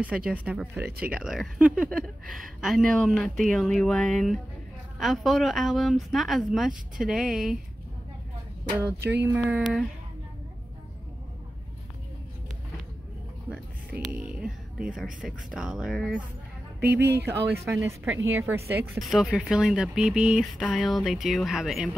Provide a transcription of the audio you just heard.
I just never put it together. I know I'm not the only one. Photo albums, not as much today. Little Dreamer. Let's see. These are $6. BB, you can always find this print here for $6. So if you're feeling the BB style, they do have it in.